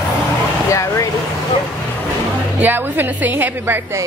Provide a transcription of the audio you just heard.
Y'all ready? Yeah, we finna sing happy birthday.